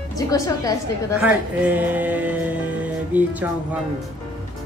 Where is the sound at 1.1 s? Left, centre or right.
Centre.